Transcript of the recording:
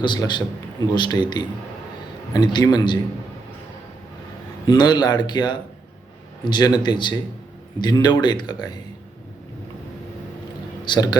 एकच लक्षात गोष्ट येते आणि ती म्हणजे न लाडक्या जनतेचे धिंडवडे आहेत का काय सरकार.